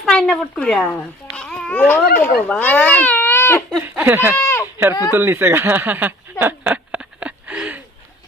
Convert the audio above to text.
নাই না ফট কইরা। ও ভগবান। হের পুতুল নিচে গা।